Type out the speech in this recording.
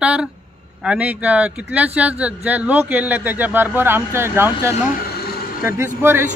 आनी कितलेशेच जे लोक येयल्ले तेजे बरोबर आमच्या गांवचे न्हू ते दिसभर.